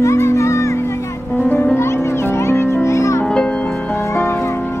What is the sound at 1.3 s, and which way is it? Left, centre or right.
Music, left.